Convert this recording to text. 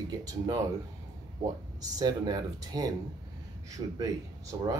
Get to know what 7 out of 10 should be. So we're